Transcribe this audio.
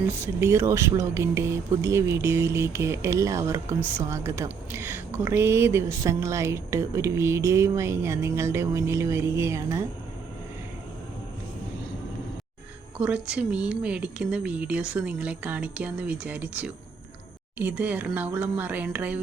D Rosh വ്ളോഗിന്റെ പുതിയ വീഡിയോയിലേക്ക് എല്ലാവർക്കും സ്വാഗതം. കുറേ ദിവസങ്ങളായിട്ട് ഒരു വീഡിയോയുമായി ഞാൻ നിങ്ങളുടെ മുന്നിൽ വരികയാണ്. കുറച്ച് മീൻ മേടിക്കുന്ന വീഡിയോസ് നിങ്ങളെ കാണിക്കാമെന്ന് വിചാരിച്ചു. ഇത് എറണാകുളം മറൈൻ ഡ്രൈവ്.